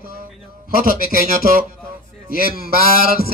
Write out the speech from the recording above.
Hoto ɓe keñoto? Ye mbaarat.